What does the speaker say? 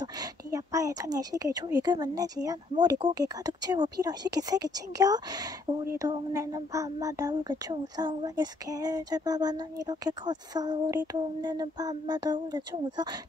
네 아빠의 장례식에 조의금은 내지 않아. 머리 고개 가득 채워 비랑시계 세개 챙겨. 우리 동네는 밤마다 울려 충성. When you scared 잘 봐봐 난 이렇게 컸어. 우리 동네는 밤마다 울려 충성.